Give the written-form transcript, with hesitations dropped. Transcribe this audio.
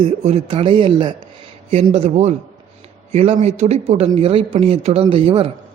ஒரு தடையல்ல என்பது போல் இளமை துடிப்புடன் இறைப்பணியை தொடர்ந்த இவர்.